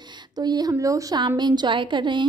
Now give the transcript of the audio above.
तो ये हम लोग शाम में इंजॉय कर रहे हैं।